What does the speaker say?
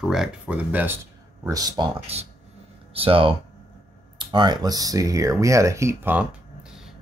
Correct for the best response. So, all right, let's see here. We had a heat pump.